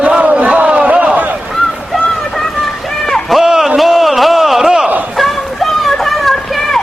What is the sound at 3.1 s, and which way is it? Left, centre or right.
Run, centre.